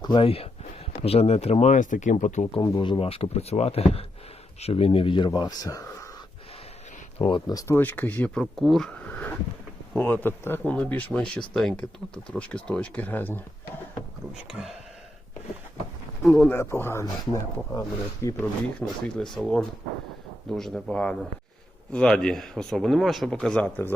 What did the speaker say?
Клей вже не тримає, з таким потолком дуже важко працювати, щоб він не відірвався. От, на стоечках є прокур. От, а так воно більш-менш чистеньке. Тут трошки стоечки грязні. Ручки. Ну, непогано, непогано. Такий пробіг на світлий салон. Дуже непогано. Ззаді особо нема що показати.